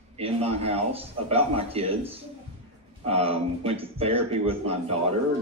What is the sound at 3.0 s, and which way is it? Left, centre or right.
A man's voice, centre.